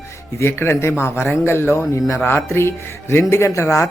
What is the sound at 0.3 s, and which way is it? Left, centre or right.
Speech, left.